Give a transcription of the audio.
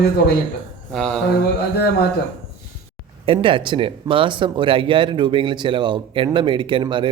തുടങ്ങിയിട്ട് അതിന്റെ മാറ്റം. എൻ്റെ അച്ഛന് മാസം ഒരു 5000 രൂപയെങ്കിലും ചിലവാകും എണ്ണ മേടിക്കാനും.